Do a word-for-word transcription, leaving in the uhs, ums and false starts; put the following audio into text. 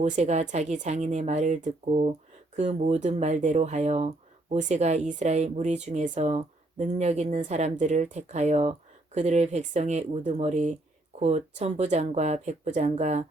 모세가 자기 장인의 말을 듣고 그 모든 말대로 하여 모세가 이스라엘 무리 중에서 능력 있는 사람들을 택하여 그들을 백성의 우두머리 곧 천부장과 백부장과.